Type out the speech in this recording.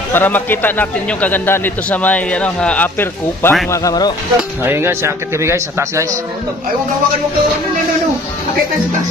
Para makita natin yung kagandahan dito sa may Upper Kupang mga kamaro. Ayun guys, akit kami guys sa taas guys. Ay, huwag hawakan, huwag hawakan. No, no, no. Akit tayo sa taas.